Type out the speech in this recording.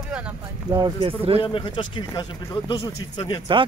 Dla orkiestry. Spróbujemy chociaż kilka, żeby dorzucić co nieco. Tak?